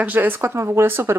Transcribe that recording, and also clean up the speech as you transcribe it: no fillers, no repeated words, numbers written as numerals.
Także skład ma w ogóle super.